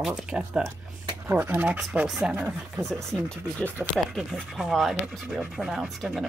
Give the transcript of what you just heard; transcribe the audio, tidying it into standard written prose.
Park at the Portland Expo Center because it seemed to be just affecting his paw, and it was real pronounced, and then it